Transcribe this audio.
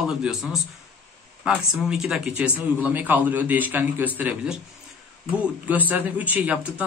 Kaldır diyorsunuz. Maksimum 2 dakika içerisinde uygulamayı kaldırıyor. Değişkenlik gösterebilir. Bu gösterdiğim 3 şeyi yaptıktan